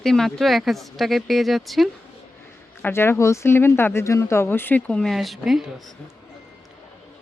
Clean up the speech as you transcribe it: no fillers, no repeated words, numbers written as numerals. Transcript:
মাত্র 1000 টাকায় পেয়ে যাচ্ছেন। আর যারা হোলসেল নেবেন তাদের জন্য তো অবশ্যই কমে আসবে। একটা আছে।